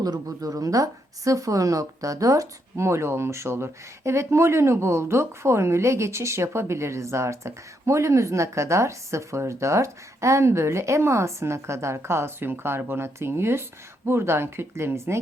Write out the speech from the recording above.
Olur bu durumda? 0,4 mol olmuş olur. Evet, molünü bulduk. Formüle geçiş yapabiliriz artık. Molümüz ne kadar? 0,4. M bölü MA'sına kadar kalsiyum karbonatın 100. Buradan kütlemiz ne?